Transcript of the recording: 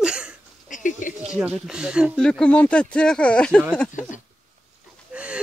Le commentateur.